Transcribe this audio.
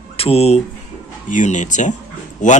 2 units, eh? One.